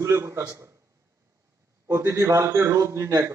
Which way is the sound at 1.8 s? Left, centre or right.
Right.